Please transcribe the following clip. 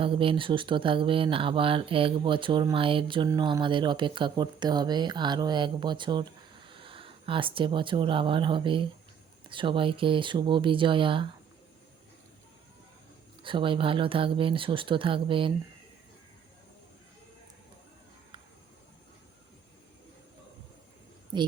থাকবেন, সুস্থ থাকবেন। আবার এক বছর মায়ের জন্য আমাদের অপেক্ষা করতে হবে, আরও এক বছর আসছে বছর আবার হবে। সবাইকে শুভ বিজয়া। সবাই ভালো থাকবেন, সুস্থ থাকবেন। এই।